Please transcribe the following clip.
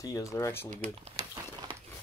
Tortillas, they're actually good.